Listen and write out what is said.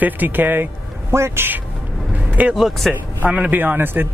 50K, which it looks it. I'm gonna be honest, it